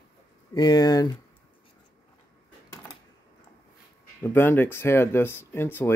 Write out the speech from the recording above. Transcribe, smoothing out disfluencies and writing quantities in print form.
And the Bendix had this